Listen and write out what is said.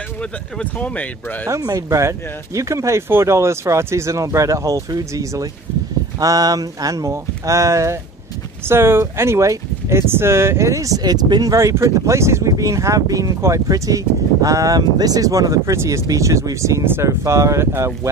It was homemade bread. Homemade bread. Yeah. You can pay $4 for artisanal bread at Whole Foods easily, and more. So anyway, it's been very pretty. The places we've been have been quite pretty. This is one of the prettiest beaches we've seen so far.